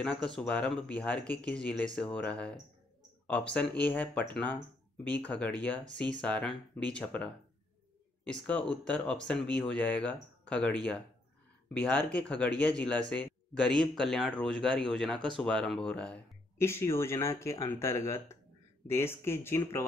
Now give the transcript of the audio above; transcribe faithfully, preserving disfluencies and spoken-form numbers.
का शुभारंभ बिहार के किस जिले से हो रहा है? ऑप्शन ए है Patna, B Khagaria, C Saran, D Chhapra. इसका उत्तर ऑप्शन बी हो जाएगा खगड़िया। बिहार के खगड़िया जिला से गरीब कल्याण रोजगार योजना का शुभारंभ हो रहा है। इस योजना के अंतर्गत देश के जिन।